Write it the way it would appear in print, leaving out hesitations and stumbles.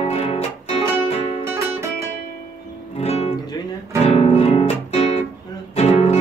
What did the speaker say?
اینجا اینه.